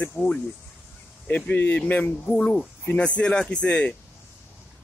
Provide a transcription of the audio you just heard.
Se pou ou li ye. Epi menm goulou finansye la ki se.